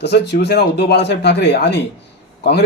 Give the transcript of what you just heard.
तसंच शिवसेना उद्धव बाळासाहेब ठाकरे आणि काँग्रेस.